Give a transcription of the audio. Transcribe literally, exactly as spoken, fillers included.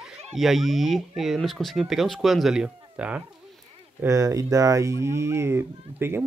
E aí eh, nós conseguimos pegar uns quantos ali, ó, tá? É, e daí peguei.